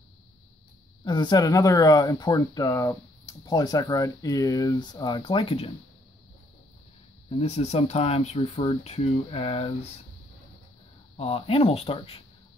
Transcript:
As I said, another important polysaccharide is glycogen. And this is sometimes referred to as animal starch.